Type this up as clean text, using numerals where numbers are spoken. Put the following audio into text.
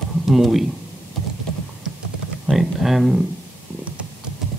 movie, right? And